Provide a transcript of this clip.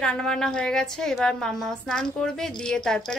রান্নাবান্না হয়ে গেছে, এবার মামা স্নান করবে, দিয়ে তারপরে।